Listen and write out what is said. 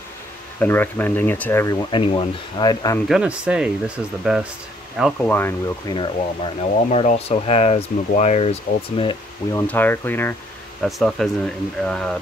Been recommending it to everyone, anyone. I'm gonna say this is the best alkaline wheel cleaner at Walmart. Now, Walmart also has Meguiar's Ultimate Wheel and Tire Cleaner. That stuff has